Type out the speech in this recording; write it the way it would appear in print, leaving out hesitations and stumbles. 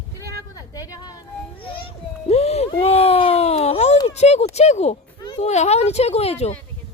그래 하고 나 내려 하은아. 와, 하은이 최고, 최고. 소호야, 하은이 최고 해줘.